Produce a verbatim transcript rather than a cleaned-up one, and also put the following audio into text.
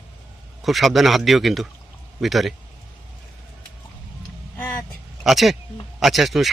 খুব সাবধানে হাত দিও কিন্তু ভিতরে। হ্যাঁ। আছে? আচ্ছা, তুমি।